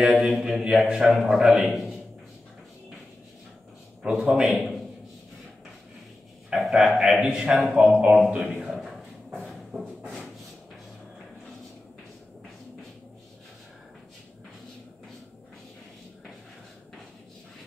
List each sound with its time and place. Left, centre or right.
0.3 s a man's voice: centre
4.0 s a man's voice: centre
6.5 s a man's voice: centre; by 8.2 s right
8.4 s a sound: centre